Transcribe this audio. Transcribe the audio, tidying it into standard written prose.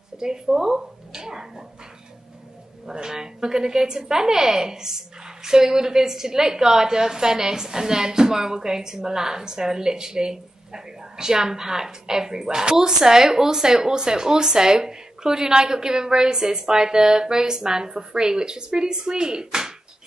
So day 4? Yeah. I don't know. We're going to go to Venice. So we would have visited Lake Garda, Venice, and then tomorrow we're going to Milan. So literally jam-packed everywhere. Also, Claudia and I got given roses by the rose man for free, which was really sweet.